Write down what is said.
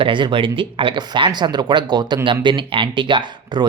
Pressure పడింది. అలాగే fans అందరూ కూడా గౌతమ్ గంభీర్ని యాంటీగా ట్రోల్.